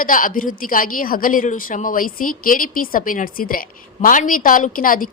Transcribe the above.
ಅಭಿವೃದ್ಧಿಗಾಗಿ ಹಗಲಿರುಳು ಶ್ರಮ ವಹಿಸಿ ಕೆಡಿಪಿ ಸಭೆ ನಡೆಸಿದ್ರೆ ಮಾನ್ವಿ ತಾಲೂಕಿನ.